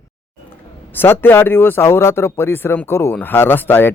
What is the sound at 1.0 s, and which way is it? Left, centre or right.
Speech, left.